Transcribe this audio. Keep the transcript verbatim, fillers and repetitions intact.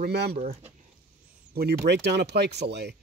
Remember, when you break down a pike fillet,